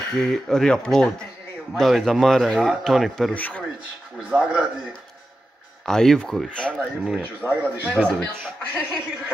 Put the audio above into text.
I re-upload Davida Mara i Toni Peruška. Ivković u zagradi. A Ivković nije. Hana Ivković u zagradi šta? Vidović.